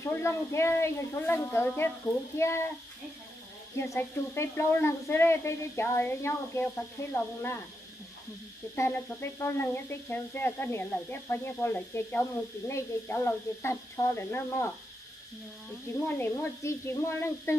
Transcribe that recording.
Số lăng thế, số lăng cỡ thế, cũ thế, giờ sẽ chú bé lâu lần sẽ đây bé cho nhau kêu phải khi lòng nè. Thì ta nó có bé lâu lần nhá, bé kêu sẽ có nè lời thế, bao nhiêu bao lời cho cháu một chuyện này cho cháu lâu cho ta cho rồi nó mà. Chỉ mua này mua chi chỉ mua lần tư.